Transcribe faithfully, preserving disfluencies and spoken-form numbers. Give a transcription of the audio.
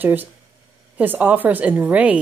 His offers enraged.